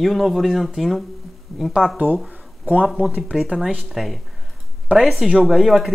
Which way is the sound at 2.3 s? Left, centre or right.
Right.